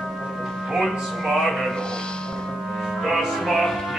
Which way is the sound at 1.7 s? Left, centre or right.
Left.